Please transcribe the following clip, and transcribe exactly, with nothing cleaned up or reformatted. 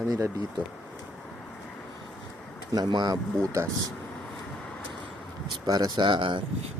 Nila dito na mga butas para sa.